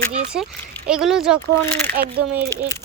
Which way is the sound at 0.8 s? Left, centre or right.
Centre.